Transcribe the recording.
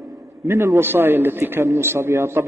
من الوصايا التي كان يوصى بها.